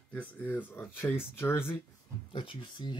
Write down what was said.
This is a Chase jersey that you see.